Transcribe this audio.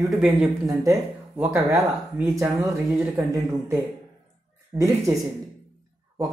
YouTube ఏం చెప్తుందంటే, ఒకవేళ మీ ఛానల్లో రీయూజ్డ్ కంటెంట్ ఉంటే డిలీట్ చేసేయండి.